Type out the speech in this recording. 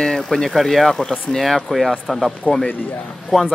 Kwenye career yako, tasnia yako ya stand up comedy, kwanza.